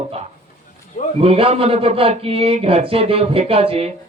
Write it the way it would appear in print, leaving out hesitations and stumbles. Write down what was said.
होता. मुलगा म्हणत होता की घरचे देव फेकाचे.